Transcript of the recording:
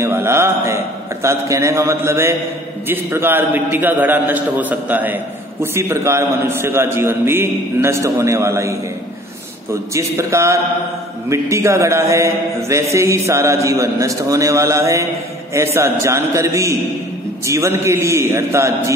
वाला है। अर्थात कहने का मतलब है, जिस प्रकार मिट्टी का घड़ा नष्ट हो सकता है, उसी प्रकार मनुष्य का जीवन भी नष्ट होने वाला ही है। तो जिस प्रकार मिट्टी का घड़ा है, वैसे ही सारा जीवन नष्ट होने वाला है। ऐसा जानकर भी जीवन के लिए अर्थात।